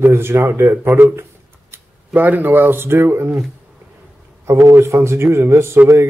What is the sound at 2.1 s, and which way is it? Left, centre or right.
Speech, right.